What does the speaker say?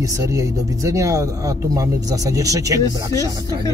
Serię i do widzenia, a tu mamy w zasadzie trzeciego Black Sharka.